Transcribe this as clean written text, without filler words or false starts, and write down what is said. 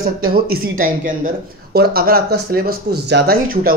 सकते हो इसी टाइम के अंदर। और अगर आपका सिलेबस कुछ ज़्यादा ही छूटा।